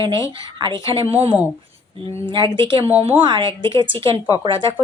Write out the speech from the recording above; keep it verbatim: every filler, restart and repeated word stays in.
নেই। আর এখানে মোমো, একদিকে মোমো আর একদিকে চিকেন পকোড়া। দেখো।